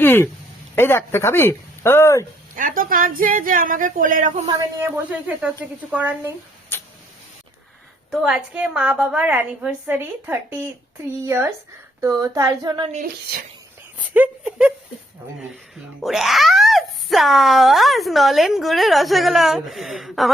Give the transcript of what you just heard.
কি এই দেখ, তুই খাবি? ওই। এত কাঁদছে যে আমাকে কোলে এরকম ভাবে নিয়ে বসেই খেতে হচ্ছে, কিছু করার নেই। তো আজকে মা বাবার অ্যানিভার্সারি 33 ইয়ার্স, তো তার জন্য নীল কিছু ওরে সাবাস, নলেন গুড়ের রসগোল্লা।